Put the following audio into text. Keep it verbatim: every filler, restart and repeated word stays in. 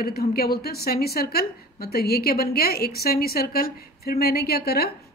तो हम क्या बोलते हैं, सेमी सर्कल। मतलब ये क्या बन गया, एक सेमी सर्कल। फिर मैंने क्या करा,